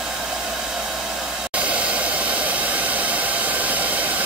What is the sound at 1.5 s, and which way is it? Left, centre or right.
Hair dryer, right.